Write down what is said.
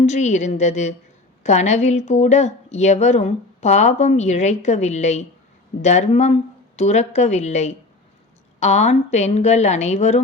இருந்தது. கனவில் கூட எவரும் பாபம் இழைக்கவில்லை. தர்மம் துறக்கவில்லை. ஆண் பெண்கள் அனைவரும்.